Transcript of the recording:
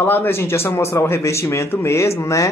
Lá, né, gente, é só mostrar o revestimento mesmo, né?